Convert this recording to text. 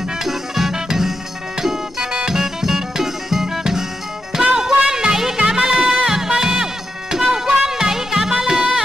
เว้าความใดกะบ่เลิกบ่แล้ว เว้าความใดกะบ่เลิ